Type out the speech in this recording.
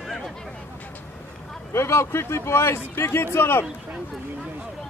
Move up quickly, boys. Big hits on them.